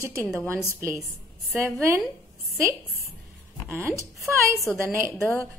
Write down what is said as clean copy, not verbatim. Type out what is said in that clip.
In the ones place. 7, 6 and 5. So the